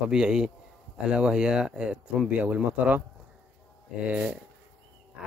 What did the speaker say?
طبيعي، ألا وهي الترمبي أو المطرة.